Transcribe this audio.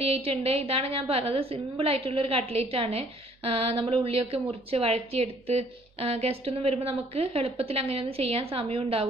ആയിട്ടുണ്ട്. ഇതാണ് ഞാൻ പറഞ്ഞത്, സിമ്പിളായിട്ടുള്ളൊരു കട്ട്ലേറ്റ് ആണ്. നമ്മൾ ഉള്ളിയൊക്കെ മുറിച്ച് വഴറ്റിയെടുത്ത് ഗസ്റ്റൊന്നും വരുമ്പോൾ നമുക്ക് എളുപ്പത്തിൽ അങ്ങനെയൊന്നും ചെയ്യാൻ സമയം ഉണ്ടാവില്ല.